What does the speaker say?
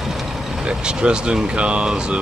Ex-Dresden cars.